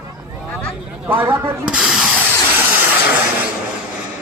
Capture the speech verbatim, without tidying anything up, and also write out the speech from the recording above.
ปล่อยครับเพชร